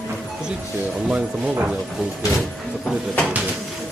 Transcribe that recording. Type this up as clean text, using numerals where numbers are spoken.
Скажіть, онлайн замовлення от це коли треба робити?